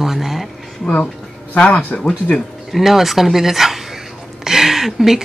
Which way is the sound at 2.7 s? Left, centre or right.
Centre.